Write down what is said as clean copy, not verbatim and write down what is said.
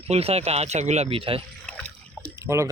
ફૂલ થાય કે આછા ગુલાબી થાય. ઓલો.